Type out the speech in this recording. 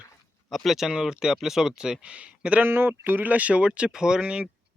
आपल्या चॅनलवरती आपले स्वागत आहे. मित्रांनो, तुरीला शेवटची फवारणी.